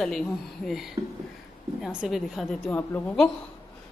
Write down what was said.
चली हूँ, ये यहाँ से भी दिखा देती हूँ आप लोगों को।